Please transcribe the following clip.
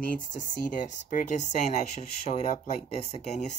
Needs to see this. Spirit is saying I should show it up like this again. You